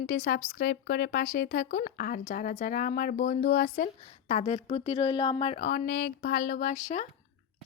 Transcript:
Subscribe করে পাশেই থাকুন। আর যারা যারা আমার বন্ধু আছেন তাদের প্রতি রইল আমার অনেক ভালোবাসা।